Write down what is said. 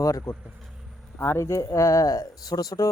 ব্যবহার করতো। আর এই যে ছোট ছোট।